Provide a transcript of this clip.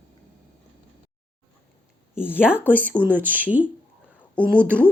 Якось уночі у мудру.